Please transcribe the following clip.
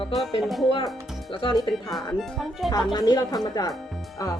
แล้วก็เป็นพวกแล้วก็อันนี้เป็นฐาน ฐานอันนี้เราทำมาจาก